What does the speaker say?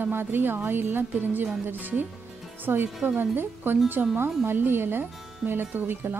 இந்த மாதிரி ஆயிலெலாம் பிரிஞ்சு வந்துடுச்சு. ஸோ இப்போ வந்து கொஞ்சமாக மல்லி இலை மேலே தூவிக்கலாம்.